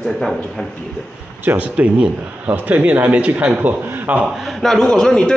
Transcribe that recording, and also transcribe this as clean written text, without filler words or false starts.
再带我去看别的，最好是对面的，对面的还没去看过啊。那如果说你对